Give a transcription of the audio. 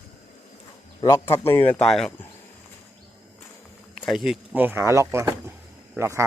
ล็อกครับไม่มีวันตายครับ ใครที่มองหาล็อกนะครับ ราคา